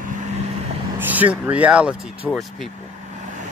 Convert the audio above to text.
Shoot reality towards people.